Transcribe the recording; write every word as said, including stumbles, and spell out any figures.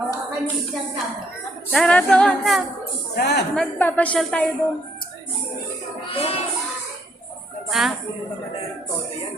Tara doon na. Saan? Magpapasyal tayo doon. Ah?